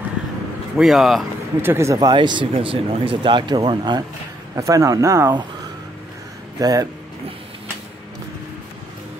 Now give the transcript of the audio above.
We took his advice because, you know, he's a doctor or not. I find out now that